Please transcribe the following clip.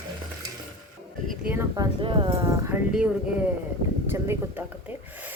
ಇದೇನಪ್ಪ ಅಂದ್ರೆ ಹಳ್ಳಿಯವ್ರಿಗೆ ಜಲ್ದಿ ಗೊತ್ತಾಗುತ್ತೆ.